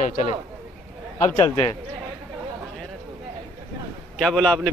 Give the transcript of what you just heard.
चले अब चलते हैं। क्या बोला आपने?